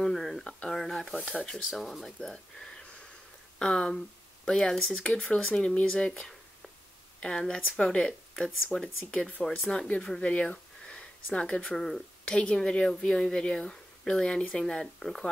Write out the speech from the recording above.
Or an iPod Touch or so on like that. But yeah, this is good for listening to music, and that's about it. That's what it's good for. It's not good for video. It's not good for taking video, viewing video, really anything that